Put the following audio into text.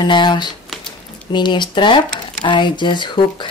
Chanel mini strap, I just hook.